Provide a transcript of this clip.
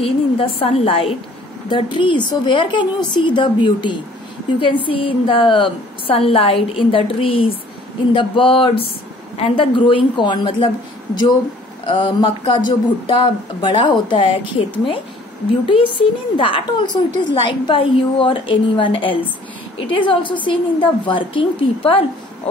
Seen in the sunlight, the trees. So where can you see the beauty? You can see in the sunlight, in the trees, in the birds and the growing corn. मतलब जो मक्का, जो भुट्टा बड़ा होता है खेत में, beauty is seen in that also. It is liked by you or anyone else. It is also seen in the working people.